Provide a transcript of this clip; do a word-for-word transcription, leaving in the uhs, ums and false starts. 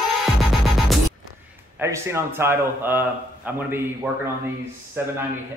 As you've seen on the title, uh, I'm gonna be working on these seven ninety.